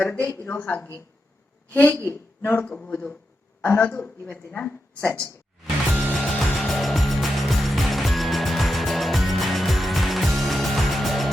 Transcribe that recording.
ಬರದೇ ಇರೋ ಹಾಗೆ ಹೇಗೆ ನೋಡ್ಕೋಬಹುದು ಅನ್ನೋದು ಇವತ್ತಿನ ಸಂಚಿಕೆ.